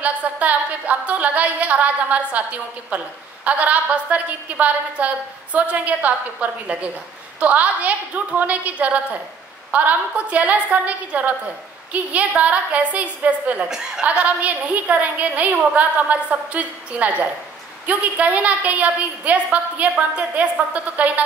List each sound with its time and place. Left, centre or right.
0.0 s a woman's voice: right
13.6 s a woman's voice: centre
14.0 s a woman's voice: right